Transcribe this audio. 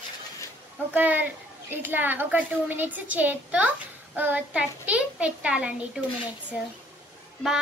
ఇట్లా ఒక 2 మినిట్స్ చేత్తో తట్టి పెట్టాలండి. 2 మినిట్స్.